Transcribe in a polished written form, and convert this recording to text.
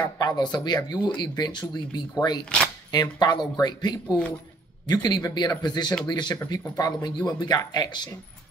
Follow. So we have you will eventually be great and follow great people. You could even be in a position of leadership and people following you, and we got action.